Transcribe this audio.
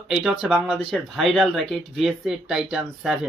এটা হচ্ছে বাংলাদেশের viral racket VSA Titan 7।